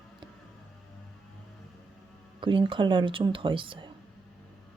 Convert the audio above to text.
그린 컬러를 좀 더 했어요.